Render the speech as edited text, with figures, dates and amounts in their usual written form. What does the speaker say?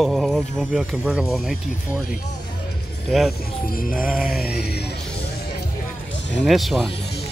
Oldsmobile convertible 1940. That is nice. And this one.